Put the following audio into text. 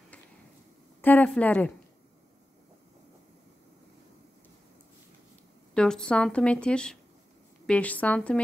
Tərəfləri 4 sm, 5 sm.